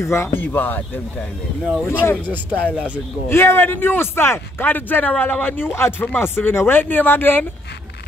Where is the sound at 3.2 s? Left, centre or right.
Left.